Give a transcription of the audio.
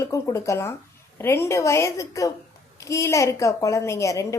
கொடுக்கலாம். 2 வயதுக்கு கீழே இருக்க குழந்தைங்க, 2